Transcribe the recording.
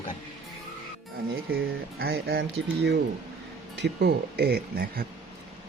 กัน อันนี้คือ INGPU 888 นะครับ